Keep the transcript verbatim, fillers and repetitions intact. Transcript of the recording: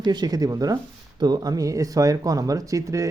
প্রিয় শিক্ষার্থী বন্ধুরা, তো আমি এই ছয়ের ক নম্বর চিত্রে।